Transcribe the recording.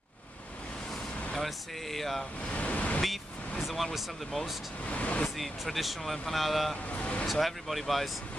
I want to say beef is the one we sell the most. It's the traditional empanada, so everybody buys.